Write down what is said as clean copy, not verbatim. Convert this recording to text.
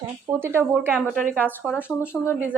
প্রতিটা বোরকা এমব্রয়ডারি কাজ করা, সুন্দর সুন্দর ডিজাইন।